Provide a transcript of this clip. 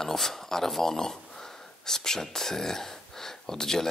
Arwonu sprzed oddzielenia.